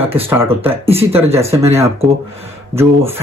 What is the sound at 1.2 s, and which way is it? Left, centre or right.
Speech, centre.